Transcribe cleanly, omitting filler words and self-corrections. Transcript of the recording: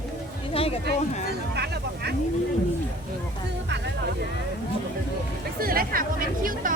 พี่ไทยก็โทรหา ซื้อบัตรเหรอบอกคะ ซื้อบัตรแล้วเหรอ ไปซื้อเลยค่ะโมเมนคิวต่อ